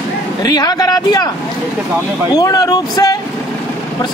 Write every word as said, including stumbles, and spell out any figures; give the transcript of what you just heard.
रिहा करा दिया। पूर्ण रूप से।